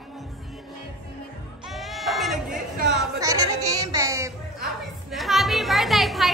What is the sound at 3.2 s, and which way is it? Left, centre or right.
Music, centre.